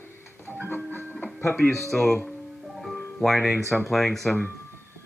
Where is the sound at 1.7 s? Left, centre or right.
Centre.